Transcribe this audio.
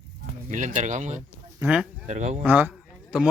મિલન, તાર ખાવું હે? હે? તાર ખાવું? હા. તો.